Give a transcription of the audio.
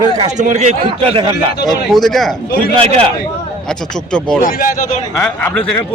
কাস্টমারকে এই খুদটা দেখান না। ও, খুদ এটা? খুদ না এটা। আচ্ছা, চোখটা বড়। হ্যাঁ, আপনি দেখেন।